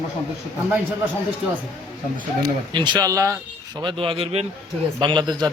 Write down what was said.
আমরা ইনশাল্লাহ সন্তুষ্ট আছি। সন্তুষ্ট, ধন্যবাদ। ইনশাআল্লাহ সবাই দোয়া করবেন। ঠিক আছে। বাংলাদেশ।